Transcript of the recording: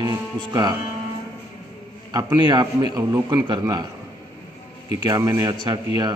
उसका अपने आप में अवलोकन करना कि क्या मैंने अच्छा किया।